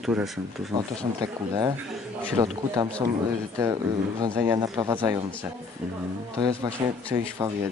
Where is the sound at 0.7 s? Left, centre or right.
Centre.